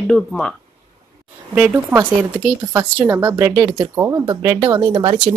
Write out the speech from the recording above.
Bread upma செய்கிறதுக்கு இப்போ first நம்ம பிரெட் எடுத்திருக்கோம். இப்போ பிரெட்டை வந்து இந்த மாதிரி சின்ன